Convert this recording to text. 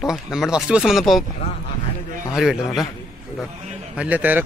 നമ്മുടെ ഫസ്റ്റ് ദിവസം വന്നപ്പോൾ ആരുമില്ല കേട്ടോ, വലിയ തിരക്ക്.